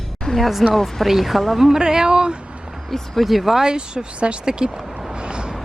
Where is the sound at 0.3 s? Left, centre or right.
Centre.